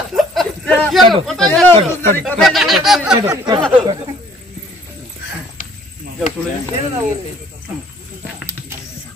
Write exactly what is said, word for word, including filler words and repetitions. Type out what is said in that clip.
কাটো কাটো কাটো কাটো কাটো।